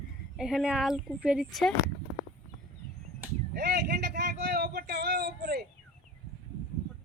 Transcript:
এখানে আল কুপিয়ে দিচ্ছে। এইখানটা থাক, ওই ওপরটা, ওই ওপরে।